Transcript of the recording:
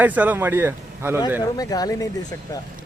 ચલો મળીએ હાલોલ જઈને. मैं ગાલી નહીં દે શકતા.